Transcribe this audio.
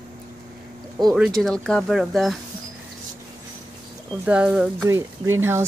Original cover of the greenhouse.